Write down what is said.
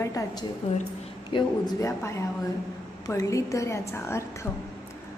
टाचेवर किंवा उजव्या पायावर पडली तर याचा अर्थ.